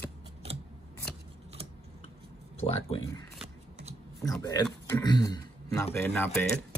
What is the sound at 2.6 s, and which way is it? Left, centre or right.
Speech, left.